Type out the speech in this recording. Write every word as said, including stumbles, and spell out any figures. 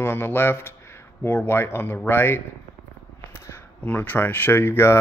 On the left, more white on the right. I'm gonna try and show you guys.